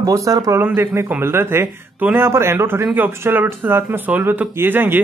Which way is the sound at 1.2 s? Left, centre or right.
Right.